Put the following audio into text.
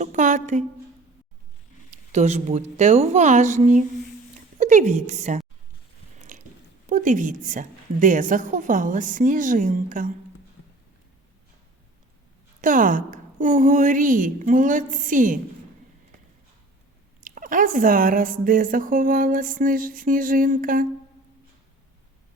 Шукати. Тож будьте уважні. Подивіться. Подивіться, де заховала сніжинка. Так, угорі, молодці. А зараз де заховалась сніжинка?